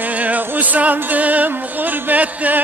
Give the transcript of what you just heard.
Usandım gurbette.